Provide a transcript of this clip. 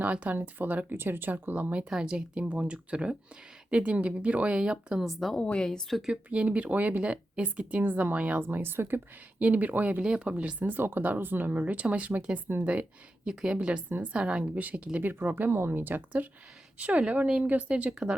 Alternatif olarak üçer üçer kullanmayı tercih ettiğim boncuk türü. Dediğim gibi bir oya yaptığınızda o oyayı söküp yeni bir oya bile eskittiğiniz zaman yazmayı söküp yeni bir oya bile yapabilirsiniz. O kadar uzun ömürlü. Çamaşır makinesinde yıkayabilirsiniz. Herhangi bir şekilde bir problem olmayacaktır. Şöyle örneğimi gösterecek kadar